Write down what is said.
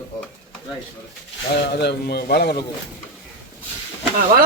அதை வாழை மரம்.